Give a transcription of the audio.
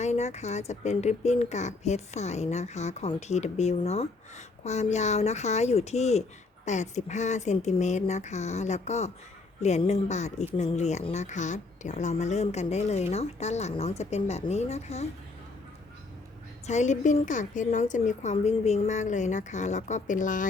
นะคะจะเป็นริบบิ้นกากเพชรใสนะคะของ TW เนาะความยาวนะคะอยู่ที่ 85 เซนติเมตรนะคะ แล้วก็เหรียญ1บาทอีก 1 เหรียญนะคะ เดี๋ยวเรามาเริ่มกันได้เลยเนาะด้านหลังน้องจะเป็นแบบนี้นะคะ ใช้ริบบิ้นกากเพชรน้องจะมีความวิ้งวิ้งมากเลยนะคะ แล้วก็เป็นลาย